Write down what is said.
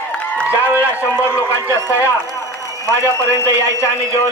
ज्या वेळा 100 लोकांच्या सह्या माझ्यापर्यंत यायच्या आणि जेव्हा.